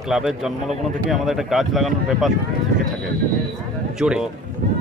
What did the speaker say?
ক্লাবের জন্মলগ্ন থেকে আমাদের একটা গাছ লাগানোর ব্যাপার থেকে থাকে। জোরে। তো।